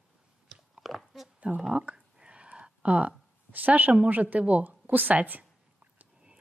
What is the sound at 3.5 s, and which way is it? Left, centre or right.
Speech, right.